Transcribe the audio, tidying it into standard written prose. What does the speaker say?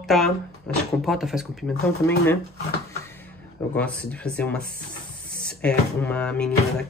Acho que compota faz com pimentão também, né? Eu gosto de fazer uma menina da